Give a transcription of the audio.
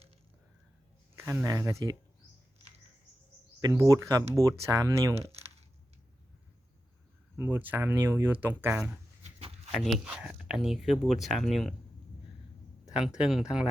คานหน้าก็สิเป็นบูชครับ บูช 3 นิ้ว บูช 3 นิ้วอยู่ตรงกลาง อันนี้คือบูช 3 นิ้ว ทั้งเทิงทั้งล่าง